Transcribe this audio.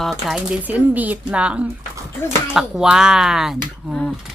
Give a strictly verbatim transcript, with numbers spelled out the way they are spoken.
Oh, kain din si Unbit ng pakwan. Oh.